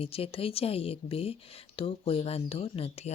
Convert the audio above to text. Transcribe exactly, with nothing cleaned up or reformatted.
નીચે થઈ જાય એક બે તો કોઈ વાંધો નથી.